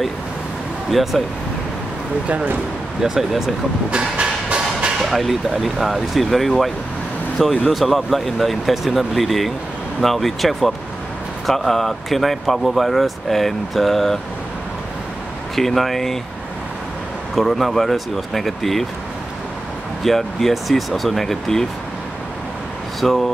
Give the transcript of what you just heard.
The other side. The other side, the other side. Come open. The eyelid, the eyelid. You see, very white. So it loses a lot of blood in the intestinal bleeding. Now we check for canine parvovirus and canine coronavirus, it was negative. Giardiasis also negative. So.